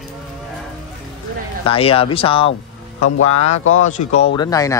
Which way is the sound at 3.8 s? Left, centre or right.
Left.